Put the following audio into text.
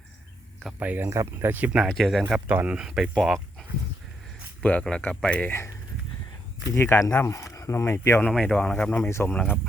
กลับไปกันครับแล้วคลิปหน้าเจอกันครับ ตอนไปปอก เปลือกแล้วก็ไป วิธีการทำหน่อไม้เปรี้ยวหน่อไม้ดองนะครับหน่อไม้สมแล้วครับ